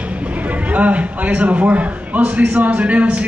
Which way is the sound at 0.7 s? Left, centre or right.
Right.